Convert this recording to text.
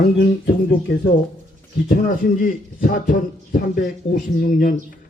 단군 성조께서 기천하신 지 4356년.